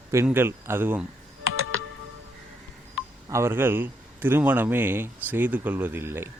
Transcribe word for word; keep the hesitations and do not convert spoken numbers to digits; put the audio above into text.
பெண்கள் அதுவும் அவர்கள் திருமணமே செய்து கொள்வதில்லை.